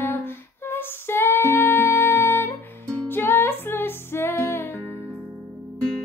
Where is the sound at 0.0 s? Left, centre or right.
Left.